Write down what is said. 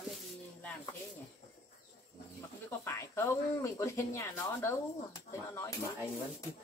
Mới đi làm thế nhỉ? Mà không biết có phải không, mình có đến nhà nó đâu, thế nó nói mà anh vẫn.